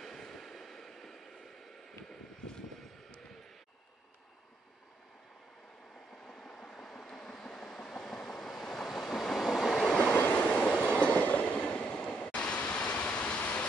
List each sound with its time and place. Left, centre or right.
0.0 s vehicle: centre
6.2 s train: centre
10.1 s train: left
12.7 s vehicle: left